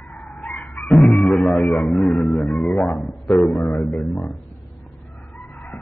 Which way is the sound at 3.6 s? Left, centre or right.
Left.